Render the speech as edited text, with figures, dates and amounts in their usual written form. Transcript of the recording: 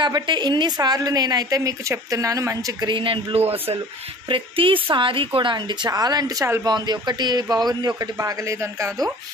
కాబట్టి ఇన్నిసార్లు నేనైతే మీకు చెప్తున్నాను. మంచి green and blue అసలు ప్రతిసారి కూడా అండి చాలా అంటే చాలా బాగుంది. ఒకటి బాగుంది ఒకటి బాగలేదు అని కాదు.